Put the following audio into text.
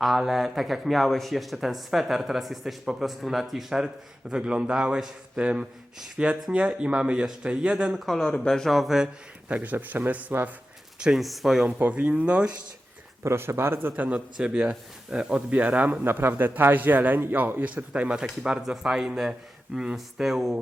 Ale tak jak miałeś jeszcze ten sweter, teraz jesteś po prostu na t-shirt, wyglądałeś w tym świetnie. I mamy jeszcze jeden kolor beżowy, także Przemysław, czyń swoją powinność. Proszę bardzo, ten od Ciebie odbieram. Naprawdę ta zieleń. O, jeszcze tutaj ma taki bardzo fajny z tyłu.